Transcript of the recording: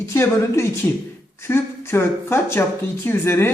2'ye bölündü 2. Küp kök kaç yaptı? 2 üzeri.